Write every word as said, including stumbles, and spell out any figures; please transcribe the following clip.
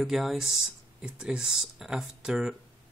You guys, it is after.